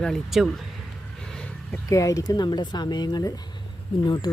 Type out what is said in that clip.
കളിച്ചും ഒക്കെ ആയിരിക്കും നമ്മുടെ സമയങ്ങൾ മുന്നോട്ട്.